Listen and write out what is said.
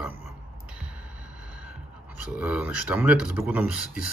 Значит, амулет с беконом из